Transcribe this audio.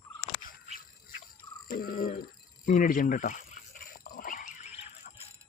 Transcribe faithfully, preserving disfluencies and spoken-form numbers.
മീനടിച്ചിട്ടുണ്ട് കേട്ടോ.